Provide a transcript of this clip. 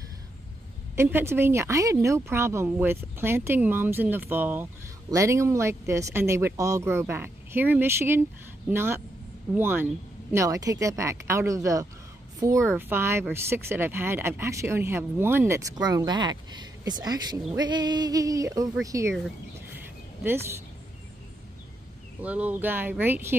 In Pennsylvania, I had no problem with planting mums in the fall, letting them like this, and they would all grow back. Here in Michigan, not one. No, I take that back. Out of the 4 or 5 or 6 that I've had, I've actually only have one that's grown back. It's actually way over here. This little guy right here.